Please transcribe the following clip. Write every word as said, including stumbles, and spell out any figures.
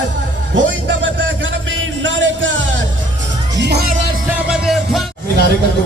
गोविंदा पथक अमीर नारेकर महाराष्ट्रामध्ये. नारेकर.